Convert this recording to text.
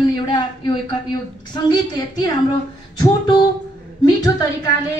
एउटा यो सङ्गीतले यति राम्रो छोटो मिठो तरिकाले।